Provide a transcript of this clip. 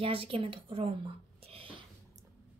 Ταιριάζει και με το χρώμα.